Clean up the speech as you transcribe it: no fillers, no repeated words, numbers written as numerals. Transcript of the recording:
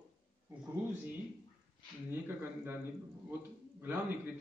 В Грузии никогда не, вот главный.